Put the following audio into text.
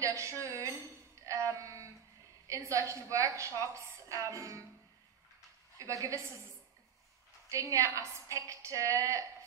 Schön, in solchen Workshops über gewisse Dinge, Aspekte.